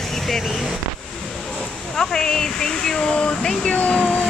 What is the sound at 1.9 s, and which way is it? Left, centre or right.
Speech, centre.